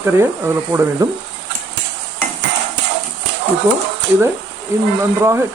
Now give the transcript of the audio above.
சர்க்கரையை அதில் போட வேண்டும். இப்போது இதை நன்றாக.